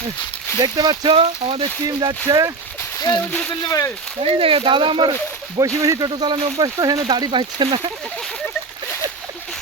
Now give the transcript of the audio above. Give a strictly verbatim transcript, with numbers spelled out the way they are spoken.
দেখতে পাচ্ছ আমাদের টিম যাচ্ছে। এই দেখে দাদা আমার বসে বসে টোটো চালানো অভ্যাস তো, এখানে দাঁড়িয়ে পাচ্ছে না।